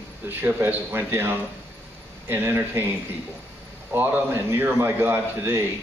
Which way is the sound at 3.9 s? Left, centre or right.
Right.